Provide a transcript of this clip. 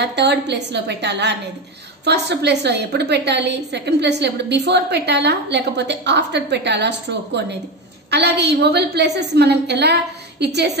Third ప్లేస్లో పెట్టాలా అనేది, ఫస్ట్ ప్లేస్లో ఎప్పుడు పెట్టాలి, సెకండ్ ప్లేస్లో ఎప్పుడు, బిఫోర్ పెట్టాలా లేకపోతే ఆఫ్టర్ పెట్టాలా స్ట్రోక్ అనేది. అలాగే ఈ ఓవెల్ ప్లేసెస్ మనం ఎలా ఇచ్చేసాం.